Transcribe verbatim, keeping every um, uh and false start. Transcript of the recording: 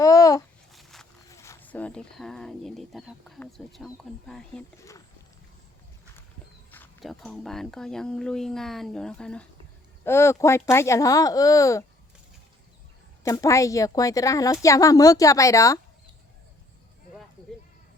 สวัสดีค่ะ ยินดีต้อนรับเข้าสู่ช่องคนป้าเฮ็ด เจ้าของบ้านก็ยังลุยงานอยู่นะคะเนาะ เออควายไปอ่ะเหรอเออ จำไปเหยื่อควายตระเราจะว่าเมือกจะไปเหรอ